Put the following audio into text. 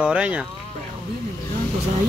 Salvadoreña. Pero vienen, ¿verdad? O sea, ahí.